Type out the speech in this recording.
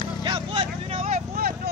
Ya, fuerte, de una vez, fuerte.